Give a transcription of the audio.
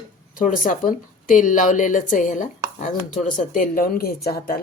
थोडंसं आपण तेल लावलेलंच आहे ह्याला, अजून थोडंसं तेल लावून घ्यायचं हाताला.